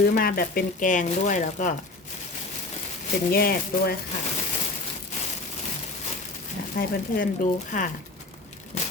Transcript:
ซื้อมาแบบเป็นแกงด้วยแล้วก็ เป็นแยกด้วยค่ะ อยากให้เพื่อนๆดูค่ะ